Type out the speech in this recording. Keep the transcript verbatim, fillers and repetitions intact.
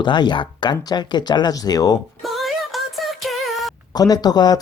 보다 약간 짧게 잘라주세요. 커넥터가.